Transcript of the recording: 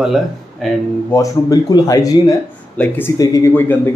वाला है। And washroom बिल्कुल हाइजीन है, लाइक किसी तरीके की कोई गंदगी।